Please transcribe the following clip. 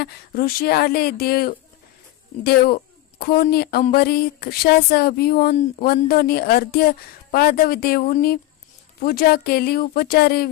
ऋषी आले देखोनी अंबरीशास अभिवंदोनी अर्घ्य पाद देऊनी पूजा केली उपचारे.